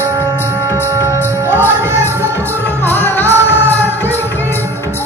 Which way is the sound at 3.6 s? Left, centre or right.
Right.